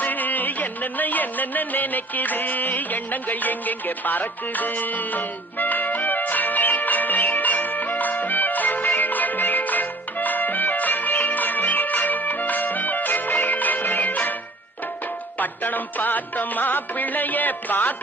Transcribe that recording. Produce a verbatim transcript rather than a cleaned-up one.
என்னென்ன என்னென்ன நினைக்குது, எண்ணங்கள் எங்கெங்க பறக்குது. பட்டணம் பார்த்த மாப்பிள்ளைய பார்த்த.